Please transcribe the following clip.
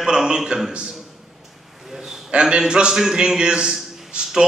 पर अमल करने से। And the interesting thing is,